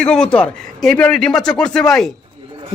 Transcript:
কবুতর এই পেয়ারটি ডিম বাচ্চা করছে ভাই।